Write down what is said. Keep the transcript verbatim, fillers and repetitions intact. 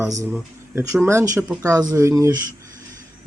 Якщо менше показує, ніж.